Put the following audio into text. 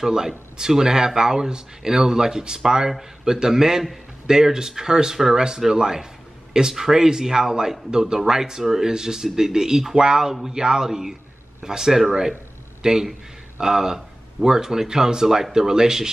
For like 2.5 hours and it'll like expire. But the men, they are just cursed for the rest of their life. It's crazy how like the rights are is just the equality, if I said it right, dang, works when it comes to like the relationship.